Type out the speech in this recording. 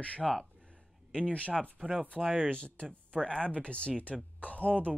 Shop. In your shops, put out flyers for advocacy, to call the